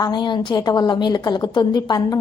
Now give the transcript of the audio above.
ప్రాణాయామం చేయటం వల్ల మేలు కలుగుతుంది.